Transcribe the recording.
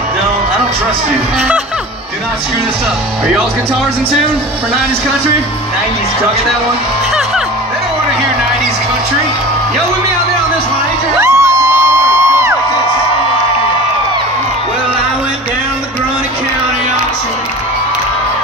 No, I don't trust you. Do not screw this up. Are y'all's guitars in tune for 90s country? 90s country. Get that one? They don't want to hear 90s country. Yo, with me out there on this one. I need your help. Well, I went down the Grundy County auction.